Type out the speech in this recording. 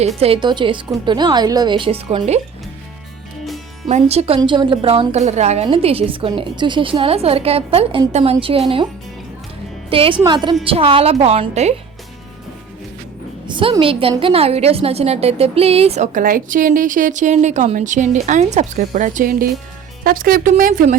చేయితో చేసుకుంటూనే ఆయిల్లో వేసేసుకోండి. మంచి కొంచెం ఇట్లా బ్రౌన్ కలర్ రాగానే తీసేసుకోండి. చూసేసినారా సొరకాయ అప్పలు ఎంత మంచిగా అయినాయో? టేస్ట్ మాత్రం చాలా బాగుంటాయి. సో మీకు కనుక నా వీడియోస్ నచ్చినట్టయితే ప్లీజ్ ఒక లైక్ చేయండి, షేర్ చేయండి, కామెంట్ చేయండి అండ్ సబ్స్క్రైబ్ కూడా చేయండి. Subscribe to Mem Famous.